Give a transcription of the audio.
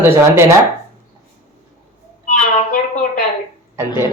సంతోషం అంతేనా? కొడుకు పుట్టాలి. అంతే.